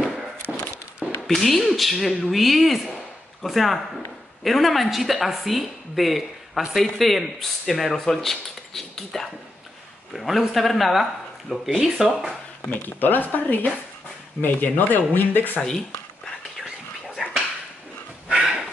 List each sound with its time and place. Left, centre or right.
0.5 s a sound: centre
1.2 s a woman's voice: centre
12.6 s speech: left
17.2 s dog: centre